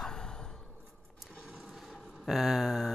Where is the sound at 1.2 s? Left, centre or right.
Centre.